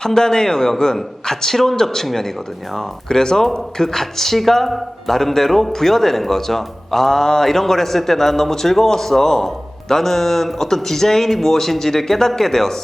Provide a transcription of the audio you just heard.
판단의 영역은 가치론적 측면이거든요. 그래서 그 가치가 나름대로 부여되는 거죠. 아, 이런 걸 했을 때 난 너무 즐거웠어. 나는 어떤 디자인이 무엇인지를 깨닫게 되었어.